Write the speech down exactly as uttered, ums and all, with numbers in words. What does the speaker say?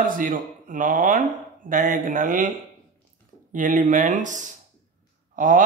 Zero. Non diagonal elements.